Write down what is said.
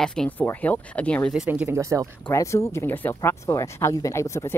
Asking for help. Again, resisting giving yourself gratitude, giving yourself props for how you've been able to protect.